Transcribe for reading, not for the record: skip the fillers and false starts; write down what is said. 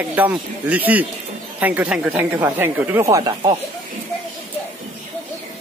একদম লিখি। Thank you, thank you, thank you ভাই, thank you. তুমি খোৱা এটা।